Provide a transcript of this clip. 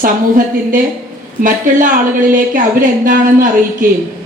സമൂഹത്തിന്റെ മറ്റുള്ള ആളുകളിലേക്ക് അവരെന്താണെന്ന് അറിയിക്കുകയും.